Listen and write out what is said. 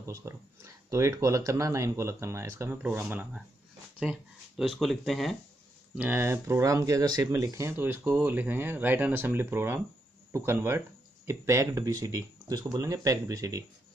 Suppose करो। तो 8 को अलग करना है, 9 को अलग करना है, इसका हमें प्रोग्राम बनाना है, ठीक है। तो इसको लिखते हैं प्रोग्राम के अगर शेप में लिखें तो इसको लिखेंगे write an assembly program to convert a packed BCD, तो इसको बोलेंगे पैक्ड BCD।